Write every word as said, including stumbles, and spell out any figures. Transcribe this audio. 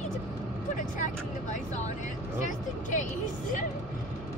Need to put a tracking device on it, Oh. just in case.